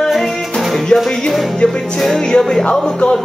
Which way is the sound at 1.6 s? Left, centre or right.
Left.